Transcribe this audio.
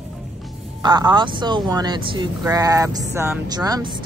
I also wanted to grab some drumsticks.